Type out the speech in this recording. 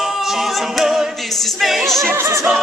She's a boy, this is spaceship so small.